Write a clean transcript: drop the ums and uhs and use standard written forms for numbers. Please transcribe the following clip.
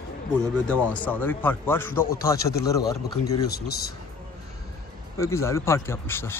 Burada böyle devasa da bir park var. Şurada otağı çadırları var. Bakın görüyorsunuz. Böyle güzel bir park yapmışlar.